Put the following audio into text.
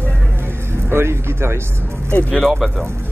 Olive guitariste. Et puis Gaylor batteur.